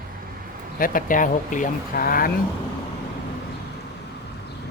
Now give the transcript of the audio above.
ใช้ประแจหกเหลี่ยมขาน